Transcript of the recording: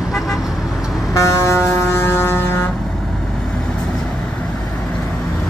(no speech)